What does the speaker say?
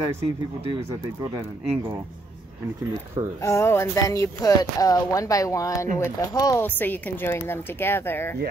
I've seen people do is that they build at an angle and it can be curved. Oh, and then you put 1 by 1 with the hole so you can join them together.